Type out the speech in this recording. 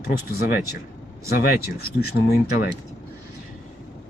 Просто за вечір. За вечір в штучному інтелекті.